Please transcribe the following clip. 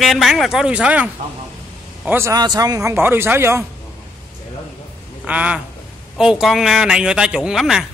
Anh bán là có đuôi sới không? Không, không. Ủa sao không bỏ đuôi sới vô? À, ô con này người ta chuộng lắm nè.